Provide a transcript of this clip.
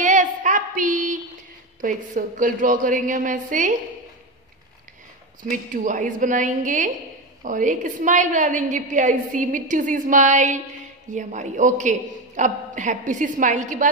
Yes, happy. तो एक circle draw करेंगे हम ऐसे, उसमें टू आईज बनाएंगे और एक स्माइल बना देंगे, प्यारी सी मिट्टू सी स्माइल ये हमारी। ओके, अब हैप्पी सी स्माइल के बाद।